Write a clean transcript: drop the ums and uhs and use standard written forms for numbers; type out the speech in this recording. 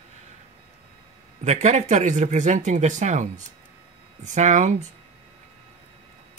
The character is representing the sounds. The sound.